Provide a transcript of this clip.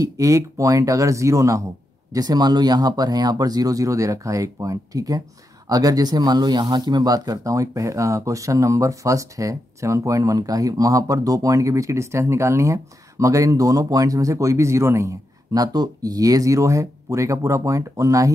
एक पॉइंट अगर ज़ीरो ना हो, जैसे मान लो यहाँ पर है, यहाँ पर 0 0 दे रखा है एक पॉइंट, ठीक है। अगर जैसे मान लो यहाँ की मैं बात करता हूँ, एक question number first है 7.1 का ही, वहाँ पर दो पॉइंट के बीच की डिस्टेंस निकालनी है, मगर इन दोनों पॉइंट्स में से कोई भी ज़ीरो नहीं है, ना तो ये ज़ीरो है पूरे का पूरा पॉइंट और ना ही।